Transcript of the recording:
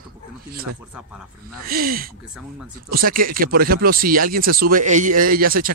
Porque no tiene la fuerza para frenar, aunque sea muy mansito. O sea que por ejemplo, si alguien se sube, ella se echa.